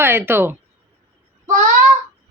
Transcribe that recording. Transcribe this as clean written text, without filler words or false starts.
आहे तो. प.